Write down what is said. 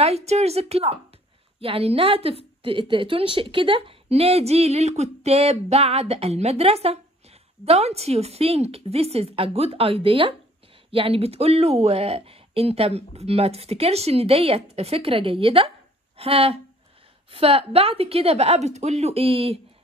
Writers Club، يعني انها تنشئ كده نادي للكتاب بعد المدرسة. Don't you think this is a good idea؟ يعني بتقول له انت ما تفتكرش ان ديت فكرة جيدة؟ ها، فبعد كده بقى بتقول له إيه؟